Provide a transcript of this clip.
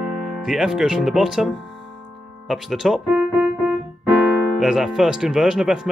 The F goes from the bottom up to the top. There's our first inversion of F